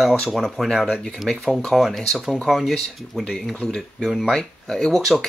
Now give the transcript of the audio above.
I also want to point out that you can make phone call and answer phone call in use with the included built-in mic. It works okay.